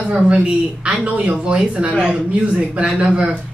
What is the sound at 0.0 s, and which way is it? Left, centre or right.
A man's voice, centre.